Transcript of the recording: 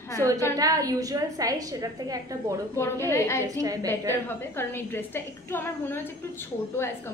So যেটা usual size সেটার থেকে একটা বড় বড় I think better হবে, কারণ এই ড্রেসটা একটু আমার মনে হচ্ছে একটু ছোট অ্যাজ।